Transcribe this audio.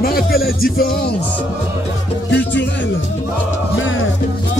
Marque les différences culturelles, mais.